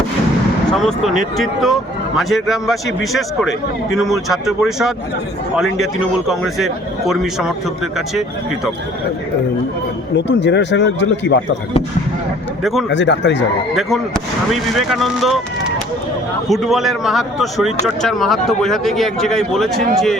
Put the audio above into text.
সমস্ত নেতৃত্ব, মাঝের গ্রামবাসী, বিশেষ করে তৃণমূল ছাত্র পরিষদ, অল ইন্ডিয়া তৃণমূল কংগ্রেসের কর্মী সমর্থকদের কাছে কৃতজ্ঞ। নতুন জেনারেশনের জন্য কি বার্তা থাকবে? দেখুন, as a doctor হিসাবে। দেখুন, স্বামী বিবেকানন্দ ফুটবলের মাহাত্ম্য, শরীরচর্চার মাহাত্ম্য বোঝাতে গিয়ে এক জায়গায় বলেছেন যে